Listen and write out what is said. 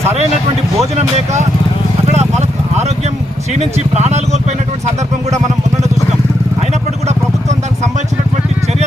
సరైనటువంటి భోజనం లేక అక్కడ వాళ్ళ ఆరోగ్యం క్షీణించి ప్రాణాలు కోల్పోయినటువంటి సందర్భం కూడా మనం మొన్న చూసినాం. అయినప్పటికీ కూడా ప్రభుత్వం దానికి సంబంధించినటువంటి చర్యలు.